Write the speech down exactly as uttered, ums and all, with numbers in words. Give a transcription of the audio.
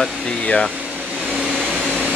The uh,